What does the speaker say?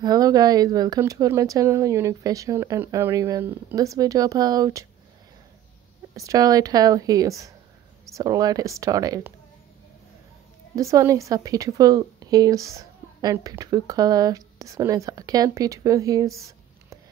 Hello guys, welcome to my channel Unique Fashion and everyone. This video about Starlight High Heels. So let's start it. This one is a beautiful heels and beautiful color. This one is again beautiful heels.